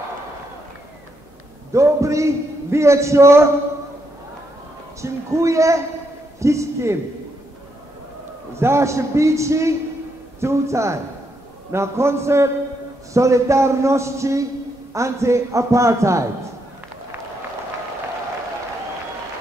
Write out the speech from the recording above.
Dobry wieczór. Dziękuję wszystkim za przybycie tutaj na koncert Solidarności Anty-Apartheid.